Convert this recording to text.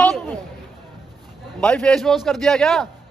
भाई face wash कर दिया क्या?